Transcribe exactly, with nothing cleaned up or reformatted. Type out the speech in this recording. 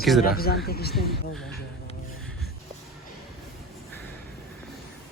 Sekiz lira. Yapacağım tek işlem olacak.